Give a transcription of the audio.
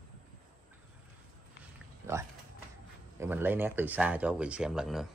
Rồi, để mình lấy nét từ xa cho quý vị xem lần nữa.